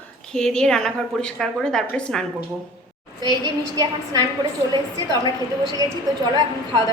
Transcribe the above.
খেয়ে দিয়ে রান্নাঘর পরিষ্কার করে তারপরে স্নান করব। তো এই যে মিষ্টি এখন স্নান করে চলে এসেছে, তো আমরা খেতে বসে গেছি। তো চলো এখন খাওয়া দাওয়া।